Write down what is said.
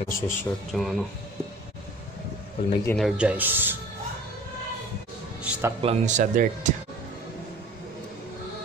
Short yung ano pag nag-energize. Stuck lang sa dirt.